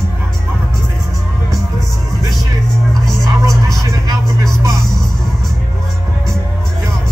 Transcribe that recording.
My reputation. This shit, I wrote this shit at Alchemist Spot. Yo.